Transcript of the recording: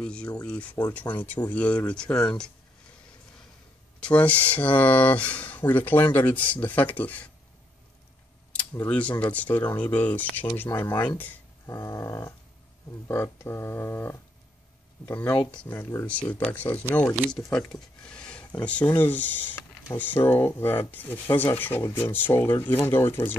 Vizio E422VA returned to us with a claim that it's defective. The reason that's stated on eBay has changed my mind, but the note that we received back says no, it is defective. And as soon as I saw that it has actually been soldered, even though it was